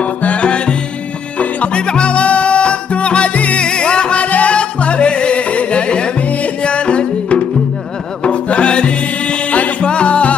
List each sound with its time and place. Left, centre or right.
0.0 s music: left
1.7 s music: left